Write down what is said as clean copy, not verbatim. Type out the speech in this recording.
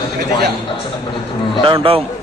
ഉണ്ടാവും ഉണ്ടാവും.